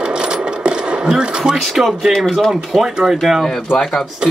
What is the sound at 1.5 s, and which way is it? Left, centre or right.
Speech, centre.